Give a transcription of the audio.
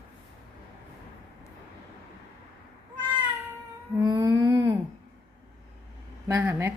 มาหาแม่